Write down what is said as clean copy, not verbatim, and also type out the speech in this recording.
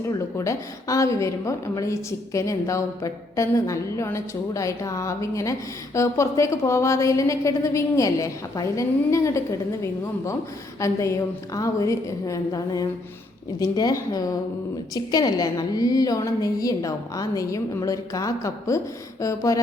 ഉള്ളിൽ കൂടെ ആവി വരുമ്പോൾ നമ്മൾ ഈ ചിക്കൻ എന്താവും, പെട്ടെന്ന് നല്ലോണം ചൂടായിട്ട് ആവി ഇങ്ങനെ പുറത്തേക്ക് പോവാതെ അതിൽ തന്നെ കിടന്ന് വിങ്ങല്ലേ. അപ്പോൾ അതിൽ തന്നെ അങ്ങോട്ട് കിടന്ന് വിങ്ങുമ്പം എന്ത് ചെയ്യും, ആ ഒരു എന്താണ് ഇതിന്റെ ചിക്കനല്ലേ നല്ലോണം നെയ്യ് ഉണ്ടാവും. ആ നെയ്യും നമ്മളൊരു കപ്പ് പോരാ.